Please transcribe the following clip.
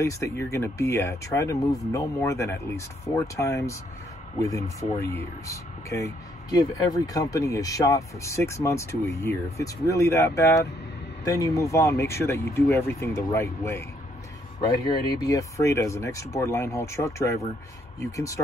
Place that you're going to be at, try to move no more than at least 4 times within 4 years, okay? Give every company a shot for 6 months to a year. If it's really that bad, then you move on. Make sure that you do everything the right way. Right here at ABF Freight, as an extra board linehaul truck driver, you can start.